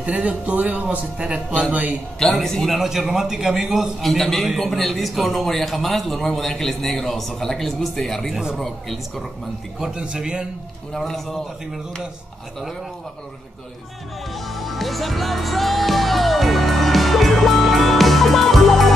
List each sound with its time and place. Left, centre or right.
0.0 s speech: right
2.4 s speech: centre
2.7 s a man's voice: centre
4.0 s a man's voice: centre
9.8 s a man's voice: centre
10.9 s a man's voice: centre
14.3 s music: centre